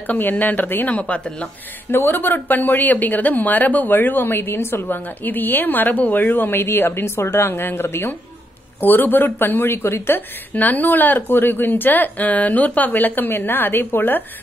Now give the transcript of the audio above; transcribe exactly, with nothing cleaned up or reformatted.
என்னன்றதையும் நம்ம பார்த்துடலாம். இந்த ஒரு பொருட்பன்மொழி அப்படிங்கிறது மரபு வழுவமைதின்னு சொல்லுவாங்க. இது ஏன் மரபு வழுவமைதி அப்படின்னு சொல்றாங்கிறதையும், ஒரு பொருட்பன்மொழி குறித்து நன்னூலார் கூறுகின்ற நூற்பா விளக்கம் என்ன, அதே போல